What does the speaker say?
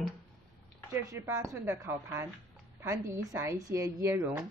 这是8寸的烤盘，盘底撒一些椰蓉。